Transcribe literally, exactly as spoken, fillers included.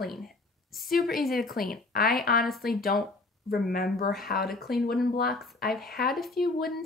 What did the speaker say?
Clean. Super easy to clean. I honestly don't remember how to clean wooden blocks. I've had a few wooden